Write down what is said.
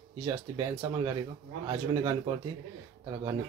हिजो अस्ति बिहानसम्म गरेको, आज पनि गर्नु पर्थ्यो तर गर्नु।